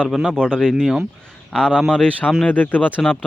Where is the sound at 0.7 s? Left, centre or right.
Centre.